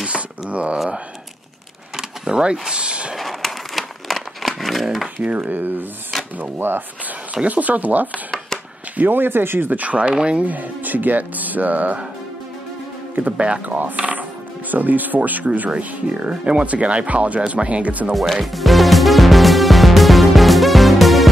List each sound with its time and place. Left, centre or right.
0.0 s wail: right
2.0 s a sound: centre
2.7 s speech: right
3.2 s crumpling: centre
5.2 s speech: right
6.1 s drawer open or close: centre
7.4 s speech: right
8.9 s speech: right
9.7 s speech: right
10.4 s speech: right
13.2 s speech: right
13.7 s speech: right
18.1 s music: centre